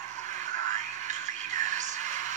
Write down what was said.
Blind leaders.